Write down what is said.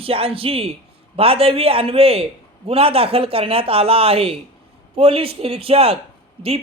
380 भादवी अन्वये गुन्हा दाखल करण्यात आला आहे. पोलीस निरीक्षक.